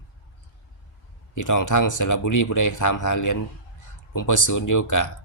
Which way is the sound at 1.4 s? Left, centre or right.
Left.